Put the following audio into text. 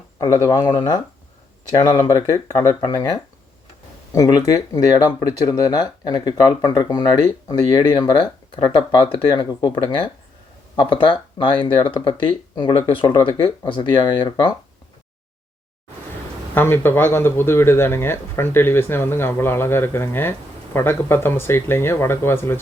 அல்லது வாங்கணுன்னா சேனல் நம்பருக்கு கான்டாக்ட் பண்ணுங்கள். உங்களுக்கு இந்த இடம் பிடிச்சிருந்ததுன்னா எனக்கு கால் பண்ணுறதுக்கு முன்னாடி அந்த ஏடி நம்பரை கரெக்டாக பார்த்துட்டு எனக்கு கூப்பிடுங்க. அப்போ தான் நான் இந்த இடத்த பற்றி உங்களுக்கு சொல்கிறதுக்கு வசதியாக இருக்கும். நாம் இப்போ பார்க்க வந்த புது வீடு தானுங்க. ஃப்ரண்ட் எலிவேஷனே வந்துங்க அவ்வளோ அழகாக இருக்குதுங்க. வடக்கு பார்த்தம்ம சைட்லேங்க வடக்கு வாசல் வச்சு.